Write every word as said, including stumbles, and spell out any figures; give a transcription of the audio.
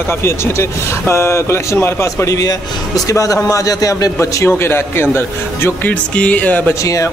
काफ़ी अच्छे अच्छे कलेक्शन हमारे पास पड़ी हुई है। उसके बाद हम आ जाते हैं अपने बच्चियों के रैक के अंदर, जो किड्स की बच्ची हैं।